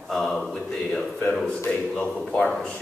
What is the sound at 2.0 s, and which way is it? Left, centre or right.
Speech, left.